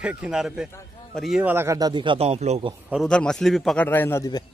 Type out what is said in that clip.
किनारे पे। और ये वाला खड्डा दिखाता हूँ आप लोगों को। और उधर मछली भी पकड़ रहे हैं नदी पे।